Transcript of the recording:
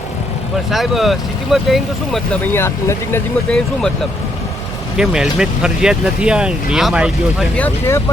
પણ સાહેબ, સિટીમાં પહેરીને તો શું મતલબ? અહીંયા આટલી નજીક નજીકમાં પહેરીને શું મતલબ? કેમ, હેલ્મેટ ફરજિયાત નથી? આ નિયમ આવી ગયો છે. ફરજિયાત છે.